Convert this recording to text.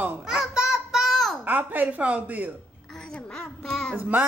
I'll pay the phone bill. It's my phone. It's mine.